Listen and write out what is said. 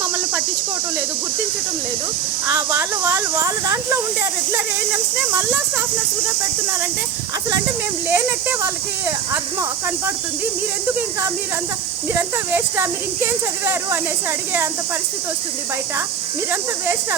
మమ్మల్ని పట్టించుకోవటం లేదు, గుర్తించటం లేదు. వాళ్ళ వాళ్ళ వాళ్ళ దాంట్లో ఉండే రెగ్యులర్ ఏఎన్ఎంస్నే మళ్ళా స్టాఫ్ నర్సులుగా పెడుతున్నారంటే అసలు అంటే మేము లేనట్టే వాళ్ళకి అర్థం కనపడుతుంది. మీరు ఎందుకు ఇంకా మీరంతా వేస్టా, మీరు ఇంకేం చదివారు అనేసి అడిగే అంత పరిస్థితి వస్తుంది బయట. మీరంతా వేస్టా?